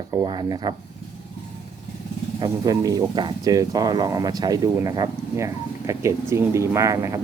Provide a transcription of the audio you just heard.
กรวาลนะครับ ถ้าเพื่อนๆมีโอกาสเจอก็ลองเอามาใช้ดูนะครับ เนี่ยแพคเกจจิ้งดีมากนะครับ